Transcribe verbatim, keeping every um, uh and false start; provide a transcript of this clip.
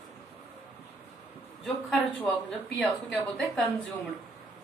जो खर्च हुआ, जो पिया, उसको क्या बोलते हैं? कंज्यूम्ड।